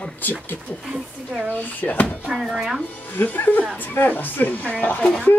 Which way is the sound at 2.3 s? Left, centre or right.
Centre.